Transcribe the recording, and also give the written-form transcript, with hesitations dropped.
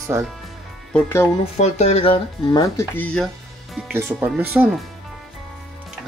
Sal, porque aún nos falta agregar mantequilla y queso parmesano.